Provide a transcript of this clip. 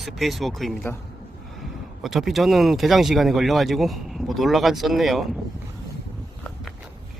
스페이스워크입니다. 어차피 저는 개장 시간에 걸려가지고 못 올라갔었네요.